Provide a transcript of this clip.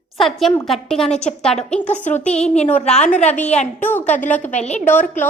సత్యం గట్టిగానే చెప్తాడు. ఇంకా శృతి నేను రాను రవి అంటూ గదిలోకి వెళ్ళి డోర్ క్లోజ్.